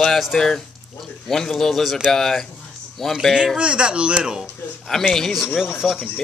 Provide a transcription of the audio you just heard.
Blaster, one of the little lizard guy, one bear. He ain't really that little. I mean, he's really fucking big.